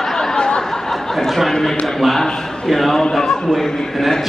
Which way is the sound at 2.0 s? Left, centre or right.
Centre.